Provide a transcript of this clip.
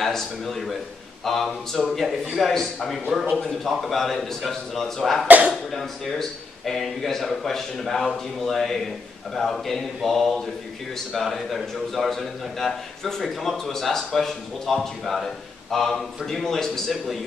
As familiar with. So yeah, if you guys, I mean, we're open to talk about it and discussions and all that. So after this, we're downstairs and you guys have a question about DeMolay and about getting involved, if you're curious about it, or Joe's Daughters or anything like that, feel free to come up to us, ask questions, we'll talk to you about it. For DeMolay specifically, you